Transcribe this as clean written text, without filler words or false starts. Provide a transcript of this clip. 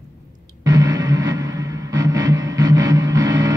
(no speech)